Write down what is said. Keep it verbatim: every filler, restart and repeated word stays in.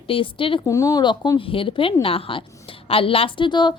টেস্টের কোনো রকম হেরফের না হয়। আর লাস্টে তো।